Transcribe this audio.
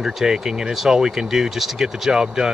Undertaking, and it's all we can do just to get the job done.